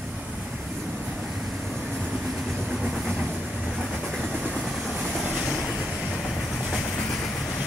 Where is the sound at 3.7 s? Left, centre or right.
Centre.